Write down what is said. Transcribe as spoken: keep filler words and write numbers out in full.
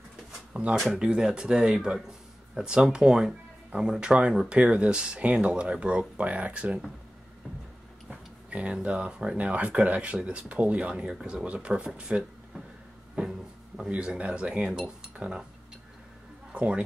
I'm not gonna do that today, but at some point I'm gonna try and repair this handle that I broke by accident. And, uh, right now I've got actually this pulley on here 'cause it was a perfect fit, and I'm using that as a handle. Kinda corny.